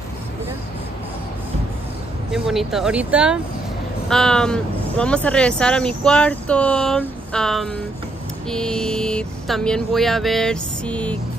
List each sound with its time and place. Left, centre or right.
2.3 s speech: centre